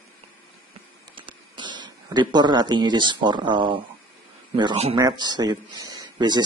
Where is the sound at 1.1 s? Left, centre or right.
Centre.